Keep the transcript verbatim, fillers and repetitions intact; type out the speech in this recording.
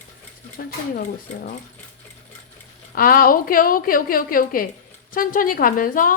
지금 천천히 가고 있어요. 아, 오케이, 오케이, 오케이, 오케이, 오케이. 천천히 가면서.